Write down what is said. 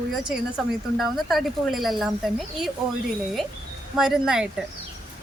ചെയ്യുന്ന സമയത്തുണ്ടാവുന്ന തടിപ്പുകളിലെല്ലാം തന്നെ ഈ ഓരിലയെ മരുന്നായിട്ട്.